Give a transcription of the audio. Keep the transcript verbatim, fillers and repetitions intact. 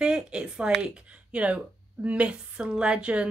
It's like, you know, myths and legends.